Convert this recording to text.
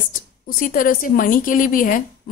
उसी तरह से मनी के लिए भी है।